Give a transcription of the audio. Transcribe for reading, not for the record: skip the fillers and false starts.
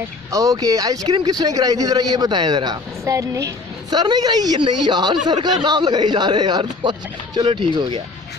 Okay, ice cream किसने कराई थी, ज़रा ये बताएं ज़रा। सर ने। सर ने कराई? ये नहीं यार, सर का नाम लगाई जा रहे हैं यार। तो चलो ठीक हो गया।